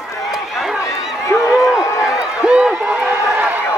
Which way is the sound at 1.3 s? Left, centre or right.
Left.